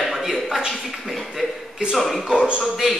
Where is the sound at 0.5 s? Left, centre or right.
Centre.